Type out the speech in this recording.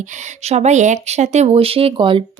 সবাই একসাথে বসে গল্প।